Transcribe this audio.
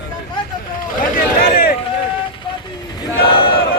వర్ధిల్లాలి.